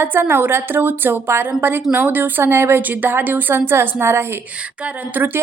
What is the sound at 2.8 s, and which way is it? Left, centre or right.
A woman's voice, right.